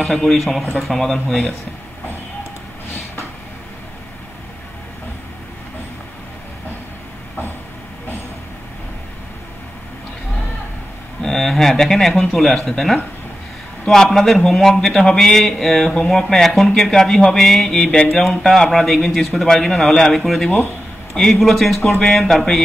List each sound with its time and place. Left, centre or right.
0.0 s speech: centre
11.2 s speech: centre